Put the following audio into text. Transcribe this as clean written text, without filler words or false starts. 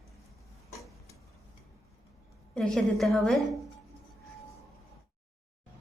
রেখে দিতে হবে।